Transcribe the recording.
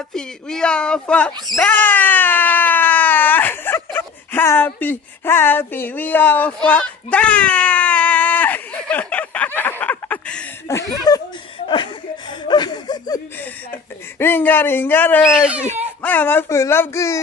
Happy, we all fall down. Happy, happy, we all fall down. Ringa, ringa, rosy, mama full of good.